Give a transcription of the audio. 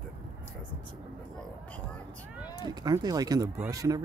Pheasants in the middle of the ponds. Aren't they like in the brush and everything?